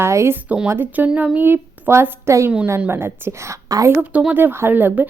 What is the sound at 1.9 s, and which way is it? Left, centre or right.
A woman's voice, right.